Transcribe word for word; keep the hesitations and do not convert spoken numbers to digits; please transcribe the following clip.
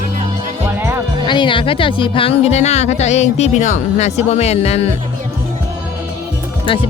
อันนี้นะเขาเจ้าสีพังอยู่ในหน้าเขาเจ้าเองที่พี่น้องน่าสิบ่แม่นนั่น น่าสิ